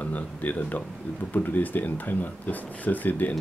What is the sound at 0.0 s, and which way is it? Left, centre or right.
Speech, left.